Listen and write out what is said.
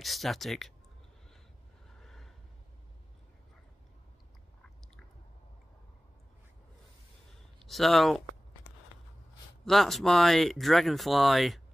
Ecstatic. So that's my Dragonfli